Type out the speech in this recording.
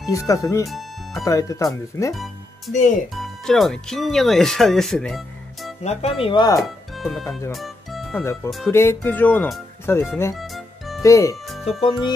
ディスカスに与えてたんですね。で、こちらはね、金魚の餌ですね。中身は、こんな感じの、なんだろう、これフレーク状の餌ですね。で、そこに